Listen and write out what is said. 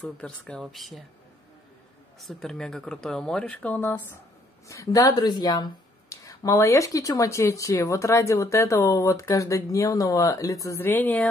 Суперское вообще. Супер-мега крутое морешко у нас. Да, друзья, малоежки чумачечи, вот ради вот этого вот каждодневного лицезрения.